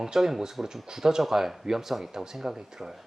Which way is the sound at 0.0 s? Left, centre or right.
Centre.